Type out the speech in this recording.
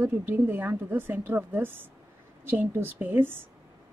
We bring the yarn to the center of this chain 2 space.